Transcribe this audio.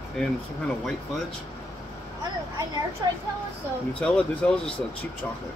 And some kind of white fudge. I never tried Nutella, so. Nutella's just a cheap chocolate.